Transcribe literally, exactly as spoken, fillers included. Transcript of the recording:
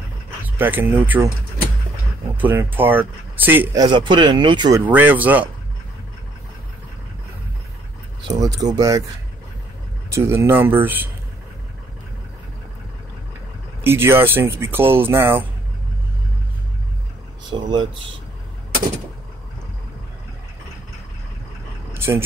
It's back in neutral. I'll put it in park. See, as I put it in neutral, it revs up. So let's go back to the numbers. E G R seems to be closed now. So let's send.